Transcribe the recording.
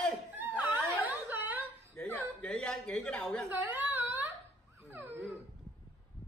Vậy ra, vậy cái đầu ra. Vậy hả? Ừ.